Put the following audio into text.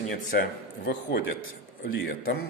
Гусеница выходит летом.